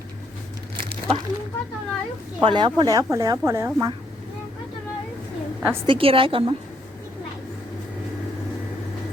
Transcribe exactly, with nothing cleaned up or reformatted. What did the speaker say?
Mun kotona on yksi. พอแล้วพอแล้วพอแล้วพอแล้วมา Meidän kotona on yksi. เอา sticky rice ก่อนมา Sticky rice.